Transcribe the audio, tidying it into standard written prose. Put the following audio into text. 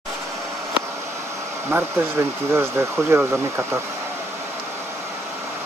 Martes 22 de julio del 2014.